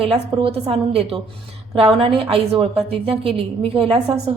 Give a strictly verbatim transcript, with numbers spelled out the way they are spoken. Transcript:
कैलास पर्वतच आणून देतो. रावणाने आईजवळ प्रतिज्ञा केली, मी कैलासासह.